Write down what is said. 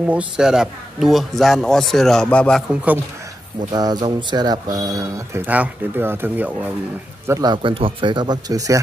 Mẫu xe đạp đua Giant OCR 3300, một dòng xe đạp thể thao đến từ thương hiệu rất là quen thuộc với các bác chơi xe.